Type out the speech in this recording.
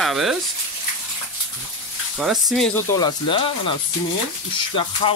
Mana sement sotib olasizlar. Mana sement 3 ta.